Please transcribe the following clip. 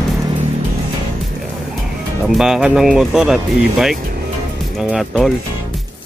Yan. Tambakan ng motor at e-bike, mga tol.